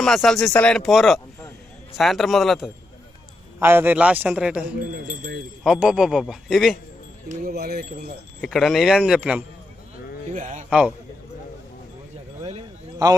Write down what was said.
మసాలా సీసాలు అయిన పోరు, సాయంత్రం మొదలవుతుంది. అది లాస్ట్ ఎంత రేటు? అబ్బబ్బబ్బబ్బా. ఇవి ఇక్కడ ఇవే అని చెప్పినాం. అవు.